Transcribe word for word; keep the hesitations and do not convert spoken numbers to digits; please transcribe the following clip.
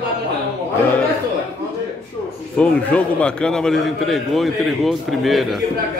É. Foi um jogo bacana, mas ele entregou, entregou de primeira.